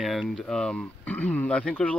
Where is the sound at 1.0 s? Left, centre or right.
Left.